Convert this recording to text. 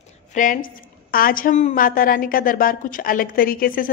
Friends, आज हम माता रानी का दरबार कुछ अलग तरीके से।